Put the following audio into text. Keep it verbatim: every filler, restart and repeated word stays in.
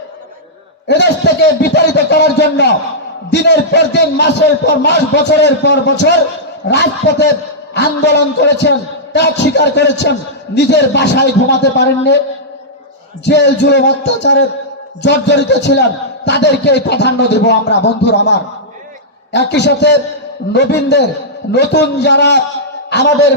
এদেশ থেকে বিতাড়িত করার জন্য দিনের পর দিন, মাসের পর মাস, বছরের পর বছর রাজপথে আন্দোলন করেছেন, ত্যাগ স্বীকার করেছেন, নিজের বাসায় ঘুমাতে পারেননি, জেল জুলুম অত্যাচারে জর্জরিত ছিলেন, তাদেরকে প্রাধান্য দেব আমরা। বন্ধুর আমার, একই সাথে নবীনদের, নতুন যারা আমাদের।